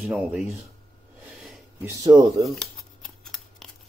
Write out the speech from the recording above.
In all these, you saw them.